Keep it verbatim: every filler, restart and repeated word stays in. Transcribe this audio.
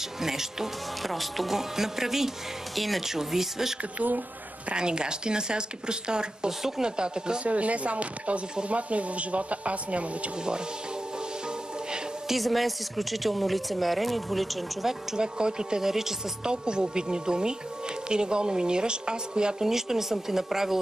Нещо, просто го направи. Иначе увисваш като прани гащи на селски простор. От тук нататък, не само в този формат, но и в живота, аз няма да ти говоря. Ти за мен си изключително лицемерен и двуличен човек, човек, който те нарича с толкова обидни думи, ти не го номинираш, аз, която нищо не съм ти направила.